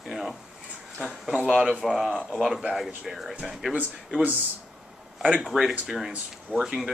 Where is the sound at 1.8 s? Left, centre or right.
Centre.